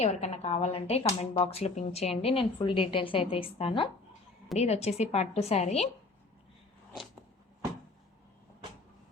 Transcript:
ఎవరికైనా కావాలంటే కమెంట్ బాక్స్లో పింక్ చేయండి, నేను ఫుల్ డీటెయిల్స్ అయితే ఇస్తాను. ఇది వచ్చేసి పట్టు శారీ.